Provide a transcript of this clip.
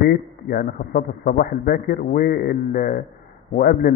البيت، يعني خاصة الصباح الباكر وقبل.